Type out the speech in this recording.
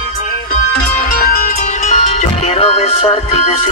Yo quiero besarte y decir.